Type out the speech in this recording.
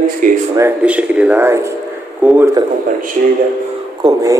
Não esqueçam, né? Deixa aquele like, curta, compartilha, comente.